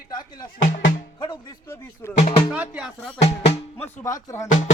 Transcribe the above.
टाकीला शिर, खडूक दिसतो भिसूर, साती आसराचा खेळ मग सुभाच राहणं.